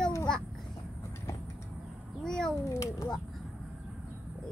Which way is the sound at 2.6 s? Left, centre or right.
Left.